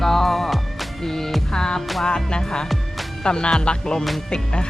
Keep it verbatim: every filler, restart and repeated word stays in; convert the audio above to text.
ก็ มีภาพวาดนะคะ ตำนานรักโรแมนติกนะคะ